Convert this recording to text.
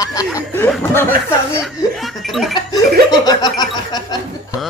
Sabi.